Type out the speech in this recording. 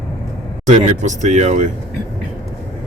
Це ми постояли.